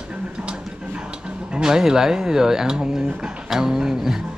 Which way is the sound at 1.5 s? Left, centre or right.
Centre.